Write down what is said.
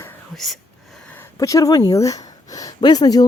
Ось. Почервоніли. Бо ясне діло,